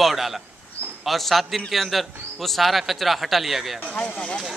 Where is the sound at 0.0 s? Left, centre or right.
Centre.